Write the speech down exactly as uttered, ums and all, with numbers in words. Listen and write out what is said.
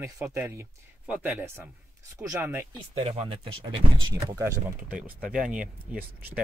Foteli. Fotele są skórzane i sterowane też elektrycznie. Pokażę Wam tutaj ustawianie. Jest cztery.